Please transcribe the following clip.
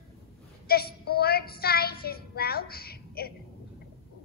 The spore size as well.